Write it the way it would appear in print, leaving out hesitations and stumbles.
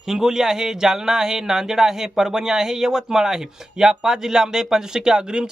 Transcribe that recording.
हिंगोली आहे, जालना आहे, नांदेड आहे, परभणी आहे, यवतमाळ आहे. या 5 जिल्ह्यामध्ये 25% अग्रिम.